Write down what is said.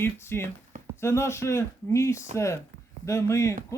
Це наше місце, де ми.